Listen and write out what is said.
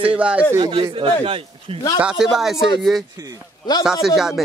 Se bagay serye. Ok. Sa se bagay serye. Sa se jaden.